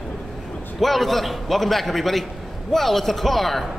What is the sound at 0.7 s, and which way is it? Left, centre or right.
A man's voice, centre.